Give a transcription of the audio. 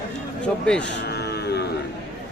24।